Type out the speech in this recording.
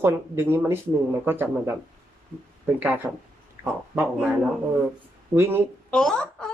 คนดึงนี้มานิดนึงมันก็จะเหมือนแบบ เป็นการขับออกเบ้าออกมาเนาะเออวินี่ โอ้